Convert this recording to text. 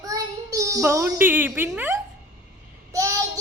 Bounty. പിന്നെ?